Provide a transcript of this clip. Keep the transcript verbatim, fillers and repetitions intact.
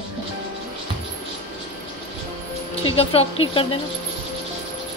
ठीक है, फ्रॉक ठीक कर देना।